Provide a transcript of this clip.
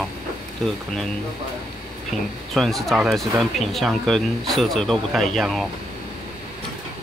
这个可能品虽然是榨菜丝，但品相跟色泽都不太一样哦。